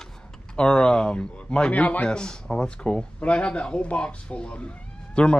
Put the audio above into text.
Are my weakness. Oh, that's cool. But I have that whole box full of them. They're my